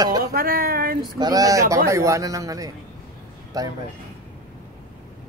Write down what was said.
Oo, para hindi Para baka magabol. maiwanan ng ano eh. Timer.